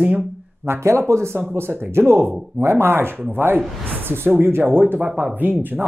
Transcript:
Naquela posição que você tem. De novo, não é mágico, não vai, se o seu yield é 8, vai para 20, não.